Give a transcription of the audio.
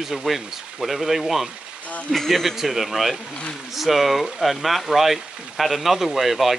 Wins, whatever they want, you give it to them, right? So, and Matt Wright had another way of